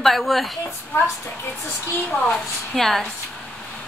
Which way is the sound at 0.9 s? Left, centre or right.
Left.